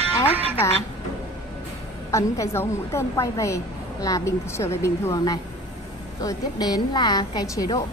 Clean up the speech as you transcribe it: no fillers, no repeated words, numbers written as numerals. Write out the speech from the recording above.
F và ấn cái dấu mũi tên quay về là trở về bình thường này. Rồi tiếp đến là cái chế độ.